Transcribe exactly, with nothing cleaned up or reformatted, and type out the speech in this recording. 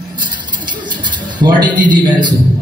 What is the Divanshu?